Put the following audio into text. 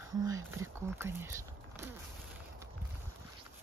Ой, прикол, конечно.